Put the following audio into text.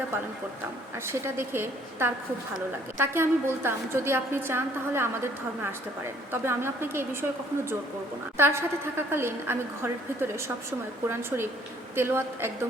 পালন করতাম, আর সেটা দেখে তার খুব ভালো লাগে। তাকে আমি বলতাম, যদি আপনি চান তাহলে আমাদের ধর্মে আসতে পারেন, তবে আমি আপনাকে এ বিষয়ে কখনো জোর করব না। তার সাথে থাকাকালীন আমি ঘরের ভেতরে সবসময় কোরআন শরীফ তেলাওয়াত একদম।